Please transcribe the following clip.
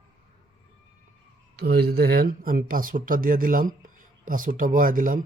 তো এই যে দেখেন, আমি পাসওয়ার্ডটা দিয়ে দিলাম, পাসওয়ার্ডটা বয়া দিলাম।